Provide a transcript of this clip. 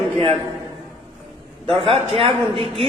টিঁয়াগুন। দরকার টিঁয়াগুন দি কি?